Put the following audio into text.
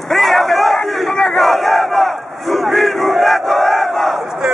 Σου πίνουνε το αίμα!